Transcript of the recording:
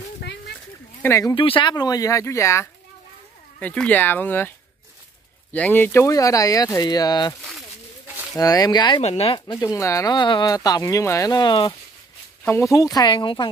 Cái này cũng chuối sáp luôn hả gì hai chú già? Này chú già mọi người. Dạng như chuối ở đây á thì em gái mình á, nói chung là nó trồng nhưng mà nó không có thuốc thang, không phân.